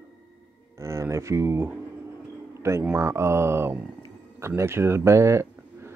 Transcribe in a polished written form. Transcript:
And if you think my connection is bad,